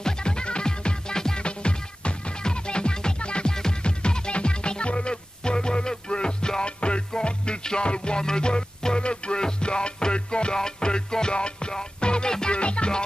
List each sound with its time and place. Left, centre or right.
0.0 s music: left
1.4 s music: left
12.5 s music: left